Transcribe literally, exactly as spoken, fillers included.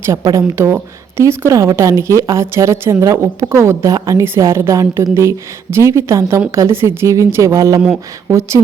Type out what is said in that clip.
చెప్పడంతో తీసుకురావటానికి ఆ శరత్చంద్ర ఒప్పుకోవద్దా అని శారద అంటుంది. జీవితాంతం కలిసి జీవించే వాళ్ళము వచ్చి.